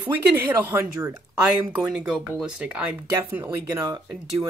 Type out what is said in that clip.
If we can hit 100, I am going to go ballistic. I'm definitely gonna do